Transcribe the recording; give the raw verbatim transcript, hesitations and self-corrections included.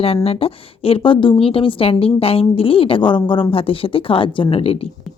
রান্নাটা। এরপর দু মিনিট আমি স্ট্যান্ডিং টাইম দিলেই এটা গরম গরম ভাতের সাথে খাওয়ার জন্য রেডি।